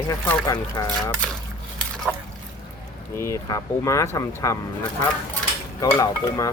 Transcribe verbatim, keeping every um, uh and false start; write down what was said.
ให้เข้ากันครับ นี่ครับปูม้าฉ่ำๆนะครับ เกาเหลาปูม้า